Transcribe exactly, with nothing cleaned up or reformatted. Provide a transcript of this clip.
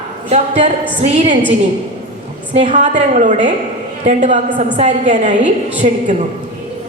Doctor Sriranjini സ്നേഹാദരങ്ങളോടെ രണ്ട് വാക്ക് സംസാരിക്കാനായി ക്ഷണിക്കുന്നു.